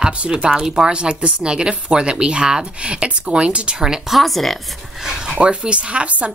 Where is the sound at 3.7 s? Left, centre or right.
Centre.